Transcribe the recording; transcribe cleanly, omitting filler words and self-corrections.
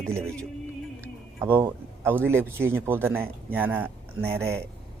ലഭിച്ചു. അപ്പോൾ അവധി ലഭിച്ചു കഴിഞ്ഞപ്പോൾ തന്നെ ഞാൻ നേരെ